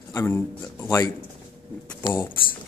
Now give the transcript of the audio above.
I mean, light bulbs.